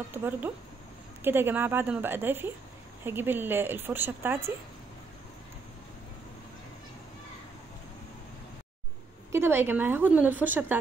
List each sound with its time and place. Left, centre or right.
0.1 s a woman's voice: centre
9.3 s a woman's voice: centre